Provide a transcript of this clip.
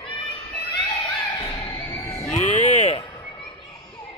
Yeah.